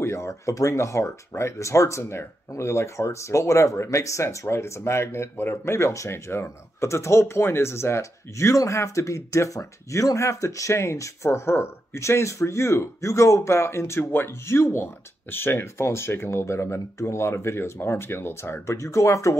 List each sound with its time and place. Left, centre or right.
0.0 s speech: left